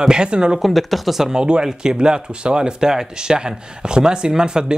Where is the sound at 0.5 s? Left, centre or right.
Centre.